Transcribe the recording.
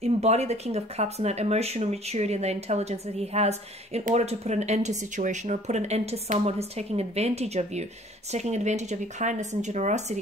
embody the King of Cups and that emotional maturity and the intelligence that he has in order to put an end to situation or put an end to someone who's taking advantage of you, taking advantage of your kindness and generosity.